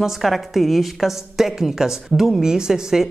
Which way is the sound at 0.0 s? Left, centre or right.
Centre.